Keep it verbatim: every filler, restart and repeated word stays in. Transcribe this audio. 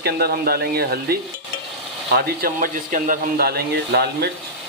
इसके अंदर हम डालेंगे हल्दी, आधी चम्मच इसके अंदर हम डालेंगे लाल मिर्च।